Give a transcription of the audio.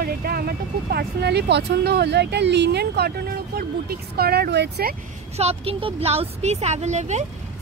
এটা আমার তো খুব পার্সোনালি পছন্দ হলো। এটা লিনেন কটনের উপর বুটিক্স করা রয়েছে, সব কিন্তু blouse piece available.